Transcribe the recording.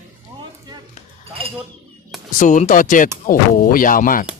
0-7 โอ้โห ยาวมาก